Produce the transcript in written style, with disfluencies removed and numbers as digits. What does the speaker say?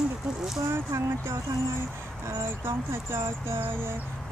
Thì cũng có thân cho thân con cho.